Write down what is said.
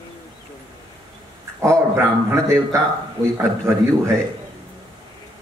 और ब्राह्मण देवता कोई अध्वर्यु है।